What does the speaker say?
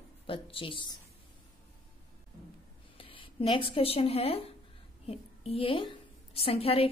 25। Next question है, ये संख्या रेखा।